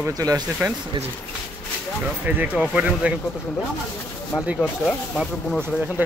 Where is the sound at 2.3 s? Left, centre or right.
Centre.